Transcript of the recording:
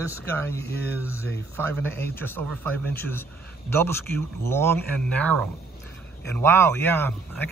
This guy is a 5 1/8, just over 5 inches, double scute, long and narrow. And wow, yeah, I